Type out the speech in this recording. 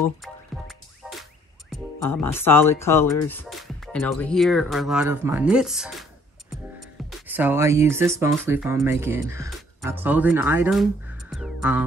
My solid colors. And over here are a lot of my knits. So I use this mostly if I'm making a clothing item.